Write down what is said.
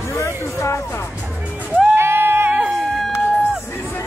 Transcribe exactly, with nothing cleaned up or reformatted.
Ni wetu sasa.